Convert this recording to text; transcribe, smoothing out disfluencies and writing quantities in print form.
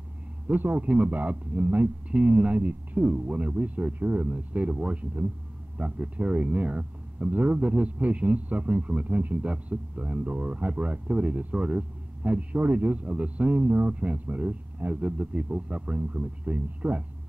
This all came about in 1992 when a researcher in the state of Washington, Dr. Terry Nair, observed that his patients suffering from attention deficit and or hyperactivity disorders had shortages of the same neurotransmitters as did the people suffering from extreme stress.